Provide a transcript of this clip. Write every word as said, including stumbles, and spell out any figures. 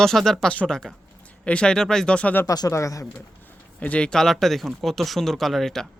দশ হাজার পাঁচশো টাকা। এই শাড়িটার প্রাইস দশ হাজার পাঁচশো টাকা থাকবে। এই যে এই কালারটা দেখুন, কত সুন্দর কালার এটা।